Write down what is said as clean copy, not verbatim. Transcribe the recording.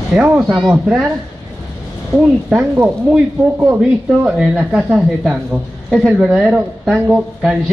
Te vamos a mostrar un tango muy poco visto en las casas de tango. Es el verdadero tango.